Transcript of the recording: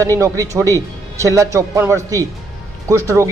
નોકરી છોડી છેલ્લા 54 વર્ષથી કુષ્ઠ રોગીઓ.